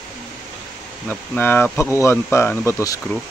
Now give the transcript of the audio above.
Napakuhan pa. Ano ba to, screw?